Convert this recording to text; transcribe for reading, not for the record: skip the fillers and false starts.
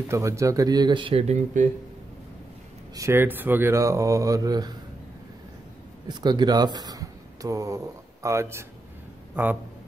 तवज्जो करिएगा शेडिंग पे, शेड्स वगैरह और इसका ग्राफ। तो आज आप।